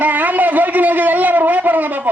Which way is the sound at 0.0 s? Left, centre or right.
Right.